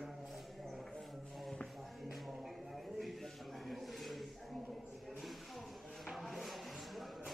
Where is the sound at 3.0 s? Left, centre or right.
Centre.